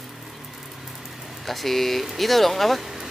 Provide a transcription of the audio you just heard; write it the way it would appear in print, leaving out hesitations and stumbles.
Kasih itu dong apa?